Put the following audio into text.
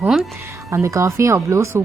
அந்த காஃபி அவ்வளோ.